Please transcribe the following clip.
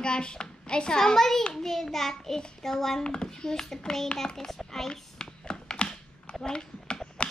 Gosh, I saw Somebody did that is the one who's to play that is ice. Right?